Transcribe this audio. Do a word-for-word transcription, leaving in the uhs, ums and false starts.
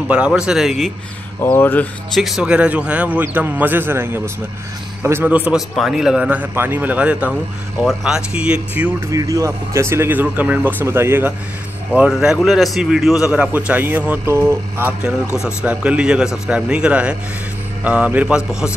बराबर से रहेगी और चिक्स वगैरह जो हैं वो एकदम मज़े से रहेंगे अब उसमें। अब इसमें दोस्तों बस पानी लगाना है, पानी में लगा देता हूँ। और आज की ये क्यूट वीडियो आपको कैसी लगी ज़रूर कमेंट बॉक्स में बताइएगा। और रेगुलर ऐसी वीडियोस अगर आपको चाहिए हो तो आप चैनल को सब्सक्राइब कर लीजिए अगर सब्सक्राइब नहीं करा है। आ, मेरे पास बहुत।